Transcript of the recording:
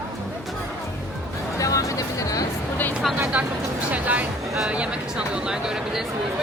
Devam edebiliriz. Burada insanlar daha çok tabii bir şeyler yemek için alıyorlar. Görebilirsiniz.